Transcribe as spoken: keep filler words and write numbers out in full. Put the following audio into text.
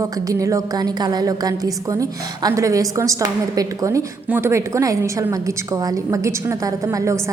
ఒక గిన్నెలో కానీ కళాయిలో కానీ తీసుకొని అందులో వేసుకొని స్టవ్ మీద పెట్టుకొని మూత పెట్టుకొని ఐదు నిమిషాలు మగ్గించుకోవాలి. మగ్గించుకున్న తర్వాత మళ్ళీ ఒకసారి.